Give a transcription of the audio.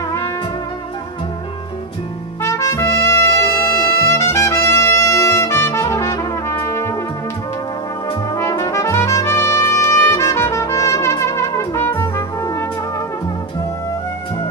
(no speech)